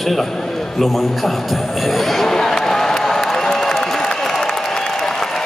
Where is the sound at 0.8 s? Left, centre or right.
Centre.